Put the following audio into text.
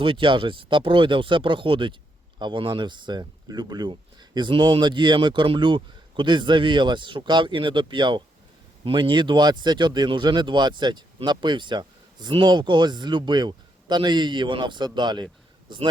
Звитяжець, та пройде, все проходить, а вона не все. Люблю. І знов надіями кормлю, кудись завіялась, шукав і не доп'яв. Мені 21, уже не 20, напився. Знов когось злюбив, та не її, вона все далі.